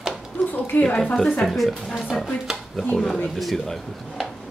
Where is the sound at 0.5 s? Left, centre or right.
Left.